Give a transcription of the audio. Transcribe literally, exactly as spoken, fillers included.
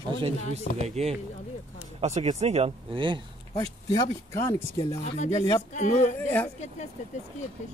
Weißt du, wenn ich wüsste, der geht. Achso, geht's nicht an? Nee. Weißt, die habe ich gar nichts geladen. Gell? Ich habe nur, Das ist getestet, das geht.